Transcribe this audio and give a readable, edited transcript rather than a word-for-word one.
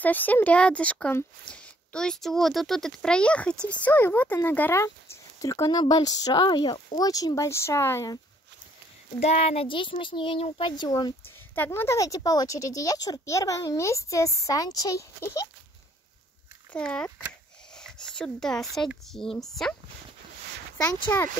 Совсем рядышком. То есть вот тут проехать, и все, и вот она гора. Только она большая, очень большая. Да, надеюсь, мы с нее не упадем. Так, ну давайте по очереди. Я чур первая вместе с Санчей. Так, сюда садимся. Санча, ты